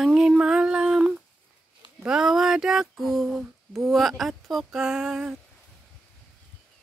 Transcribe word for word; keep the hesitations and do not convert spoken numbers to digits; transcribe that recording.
Angin malam bawa daku buah advokat.